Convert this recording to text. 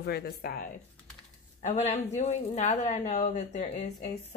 Over the side. And what I'm doing now that I know that there is a